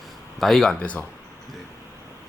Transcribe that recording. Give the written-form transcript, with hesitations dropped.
나이가 안 돼서. 네.